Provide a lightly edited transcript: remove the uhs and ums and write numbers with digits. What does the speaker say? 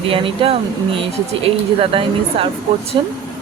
বিরিয়ানিটা নিয়ে এসেছি। এই যে দাদা ইনি সার্ভ করছেন।